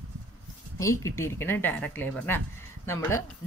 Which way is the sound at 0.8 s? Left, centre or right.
Centre.